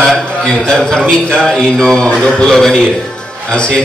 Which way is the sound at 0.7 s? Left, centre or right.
Centre.